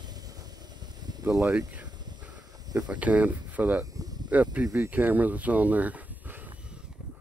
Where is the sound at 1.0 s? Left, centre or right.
Right.